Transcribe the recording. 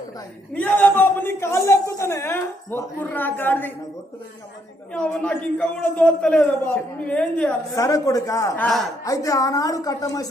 నీవే బాబు, నీ కాళ్ళు ఎక్కుతానే. మొక్కుర్రా గాడిది. నాకు ఇంకా కూడా దోత్తలేదు బాబు, నువ్వేం చేయాలి? సరే కొడుక, అయితే ఆనాడు కట్టమైస.